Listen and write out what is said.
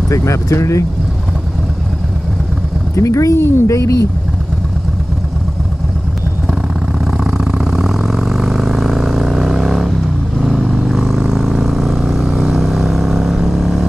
Take my opportunity. Give me green, baby.